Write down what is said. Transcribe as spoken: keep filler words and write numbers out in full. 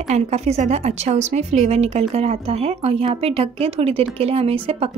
And काफ़ी ज़्यादा अच्छा उसमें फ्लेवर निकल कर आता है। और यहाँ पे ढक के थोड़ी देर के लिए हमें इसे पकने।